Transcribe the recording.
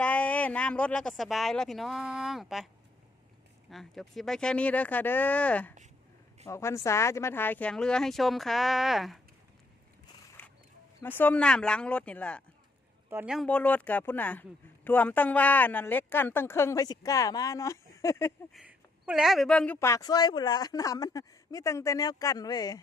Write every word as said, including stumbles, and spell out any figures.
น้ำลดแล้วก็สบายแล้วพี่น้องไป อ่ะจบคลิปไปแค่นี้เด้อค่ะเด้อ ออกพรรษาจะมาถ่ายแข่งเรือให้ชมค่ะ มาส้มน้ำล้างรถนี่แหละ ตอนยังโบรถกับพุ่นน่ะท่วมตั้งว่านั่นเล็กกั้นตั้งเครื่องไผสิกล้ามาเนาะ พุ่นแหล้วไปเบิ่งอยู่ปากซอยพุ่นละน้ำมันมีตั้งแต่แนวกั้นเว้ย